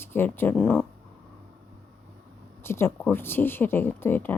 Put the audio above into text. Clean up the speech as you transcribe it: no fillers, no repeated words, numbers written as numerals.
আজকের জন্য যেটা করছি সেটা কিন্তু এটা।